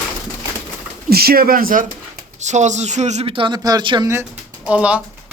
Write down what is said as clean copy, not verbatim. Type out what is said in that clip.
Dişiye benzer. Sazlı sözlü bir tane perçemli ala.